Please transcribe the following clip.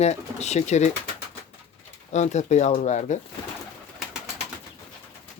Yine şekeri ön tepe yavru verdi.